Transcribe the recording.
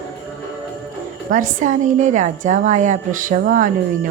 ബർസാനയിലെ രാജാവായ വൃഷഭാനുവിനോട്.